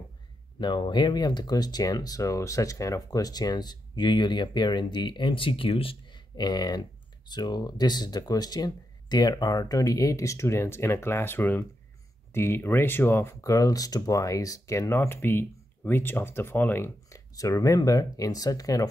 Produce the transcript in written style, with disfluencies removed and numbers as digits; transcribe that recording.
Now here we have the question. So such kind of questions usually appear in the MCQs, and so this is the question. There are 28 students in a classroom. The ratio of girls to boys cannot be which of the following? So remember, in such kind of